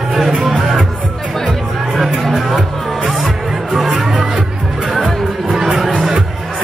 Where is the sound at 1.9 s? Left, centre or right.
Centre.